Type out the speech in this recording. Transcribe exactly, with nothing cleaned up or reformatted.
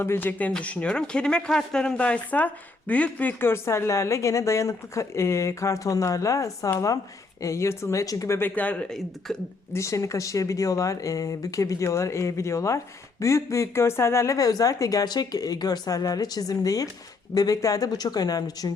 Alabileceklerini düşünüyorum. Kelime kartlarımdaysa büyük büyük görsellerle, gene dayanıklı ka- e, kartonlarla sağlam e, yırtılmaya, çünkü bebekler e, k- dişlerini kaşıyabiliyorlar, e, bükebiliyorlar, eğebiliyorlar. Büyük büyük görsellerle ve özellikle gerçek e, görsellerle, çizim değil. Bebeklerde bu çok önemli çünkü.